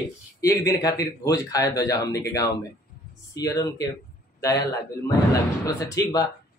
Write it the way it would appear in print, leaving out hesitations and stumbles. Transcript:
एक दिन खातिर भोज खाए दो जा हमनी के गांव में। सियरन के दया लागल, माया लागल, कहल से ठीक बा।